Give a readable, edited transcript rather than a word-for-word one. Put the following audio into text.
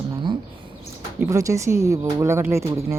ఇప్పుడు వచ్చేసి ఉల్లగడ్డలు అయితే ఉడికినాయి.